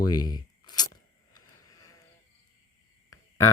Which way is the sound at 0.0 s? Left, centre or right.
Centre.